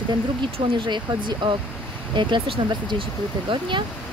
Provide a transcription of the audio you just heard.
Ten drugi człon, jeżeli chodzi o klasyczną wersję 9,5 tygodnia.